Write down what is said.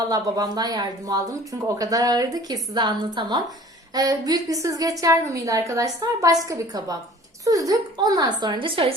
Vallahi babamdan yardım aldım. Çünkü o kadar ağırdı ki size anlatamam. Büyük bir süzgeç yardımıyla arkadaşlar başka bir kaba süzdük. Ondan sonra da şöyle.